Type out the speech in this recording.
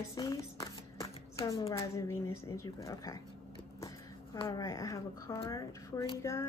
Pisces, Sun, Moon, Rising, Venus, and Jupiter. Okay. All right, I have a card for you guys.